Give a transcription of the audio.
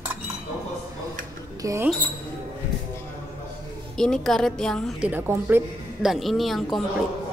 Oke. Ini karet yang tidak komplit dan ini yang komplit.